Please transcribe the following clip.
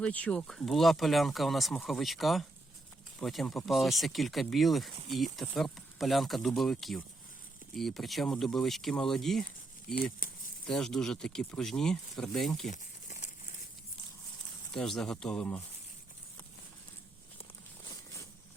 Личок. Була полянка у нас моховичка, потім попалося кілька білих і тепер полянка дубовиків. І причому дубовички молоді і теж дуже такі пружні, тверденькі. Теж заготовимо.